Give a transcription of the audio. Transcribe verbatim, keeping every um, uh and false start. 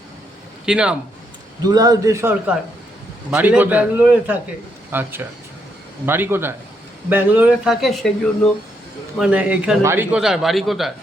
কি নাম? দুলাল দে সরকার। ছেলে বাড়ি কোথায়? ব্যাঙ্গালোরে থাকে। আচ্ছা আচ্ছা, বাড়ি কোথায়? ব্যাঙ্গালোরে থাকে, সেই জন্য মানে এখানে। বাড়ি কোথায়? বাড়ি কোথায়?